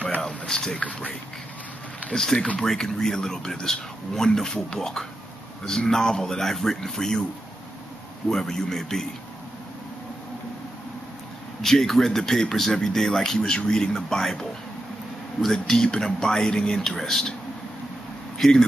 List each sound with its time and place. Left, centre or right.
0.2 s a sound: centre
0.7 s speech: left
2.1 s speech: centre
8.3 s speech: centre
11.6 s speech: centre
15.4 s speech: centre
18.4 s speech: centre